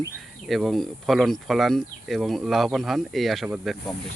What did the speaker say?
এবং ফলন ফলান এবং লাভবান হন, এই আশাবাদ ব্যক্ত। কম বেশি।